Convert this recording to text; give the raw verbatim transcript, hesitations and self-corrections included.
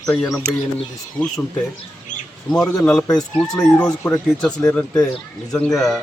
ఎనభై ఎనిమిది స్కూల్స్ ఉంటే సుమారుగా నలభై స్కూల్స్లో ఈరోజు కూడా టీచర్స్ లేరంటే నిజంగా.